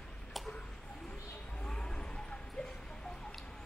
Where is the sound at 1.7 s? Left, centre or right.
Left.